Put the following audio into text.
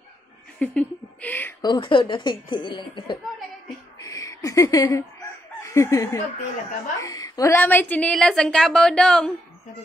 Hugaw na kay tiilang. Wala may tsinilas ang kabaw dong.